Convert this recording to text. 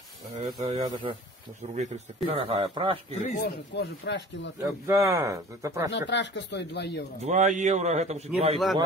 Это я даже, может, рублей 300. Дорогая прашки. Кожи, прашки, латунь. Да, это прашка. Одна прашка стоит 2 евро. 2 евро, это вообще 2,2.